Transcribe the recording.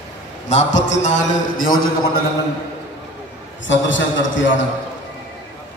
44 നിയോജക മണ്ഡലങ്ങൾ സന്ദർശനം നടത്തിയാണ്.